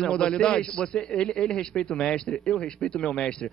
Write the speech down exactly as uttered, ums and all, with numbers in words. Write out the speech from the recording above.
Modalidades? Você, você, ele, ele respeita o mestre, eu respeito o meu mestre.